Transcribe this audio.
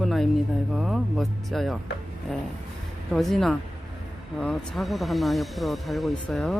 아이입니다. 이거 멋져요. 예. 로지나 자구도 하나 옆으로 달고 있어요.